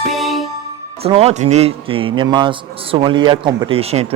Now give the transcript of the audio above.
ကျွန်တော်ကဒီနေ့ဒီမြန်မာ Sommelier Competition.